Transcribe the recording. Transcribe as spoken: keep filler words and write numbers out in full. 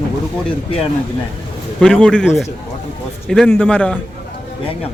ഒരു കോടി റുപ്യാണ് ഇതിനെ. ഒരു കോടി രൂപ. Total cost. ഇതെന്ത് മരാ? വേങ്ങ.